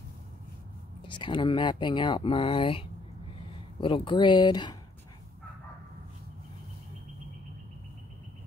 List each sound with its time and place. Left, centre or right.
1.0 s speech: left